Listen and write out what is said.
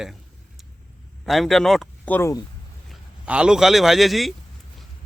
টাইমটা নোট করুন। আলু খালি ভাজেছি।